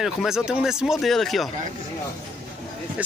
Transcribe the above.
Mas eu tenho um nesse modelo aqui, ó.